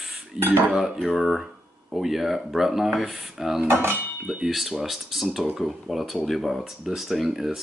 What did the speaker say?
You got your, oh yeah, bread knife and the East-West Santoku, what I told you about. This thing is